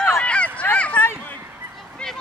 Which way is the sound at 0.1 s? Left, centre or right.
Centre.